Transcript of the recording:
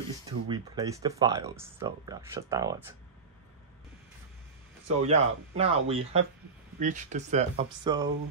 Is to replace the files. So yeah, shut down it. So yeah, now we have reached the setup. So.